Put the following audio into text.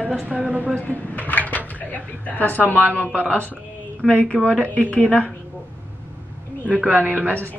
Tästä aika nopeasti. Tässä on maailman paras meikkivoide ikinä. Nykyään ilmeisesti.